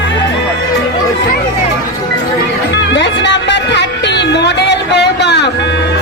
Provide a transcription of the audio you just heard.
Batch number 30 model বৌমা।